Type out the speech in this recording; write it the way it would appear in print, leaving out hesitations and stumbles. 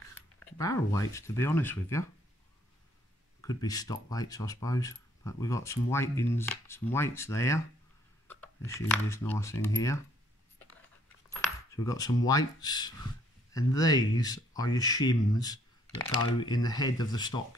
Barrel weights, to be honest with you. Could be stock weights, I suppose. But we've got some weightings, some weights there. Let's use this nice thing here. So we've got some weights, and these are your shims that go in the head of the stock.